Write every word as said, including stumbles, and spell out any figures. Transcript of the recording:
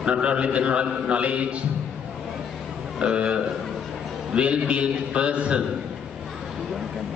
Not only the knowledge, uh, well-built person.